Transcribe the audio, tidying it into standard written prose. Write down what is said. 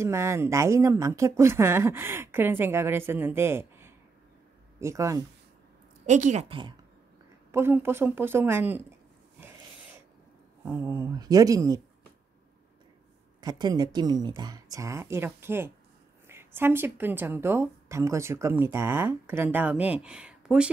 하지만 나이는 많겠구나 그런 생각을 했었는데 이건 애기 같아요. 뽀송뽀송뽀송한 여린잎 같은 느낌입니다. 자, 이렇게 30분 정도 담궈 줄 겁니다. 그런 다음에.